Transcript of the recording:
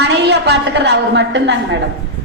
மனைவியா பாத்துக்கிறது அவர் மட்டும்தாங்க மேடம்.